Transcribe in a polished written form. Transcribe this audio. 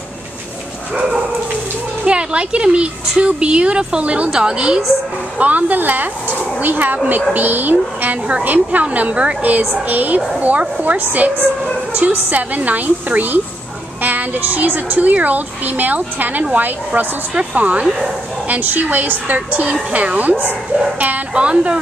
Okay, I'd like you to meet two beautiful little doggies. On the left, we have McBean, and her impound number is A4462793. And she's a 2-year-old female tan and white Brussels Griffon, and she weighs 13 pounds. And on the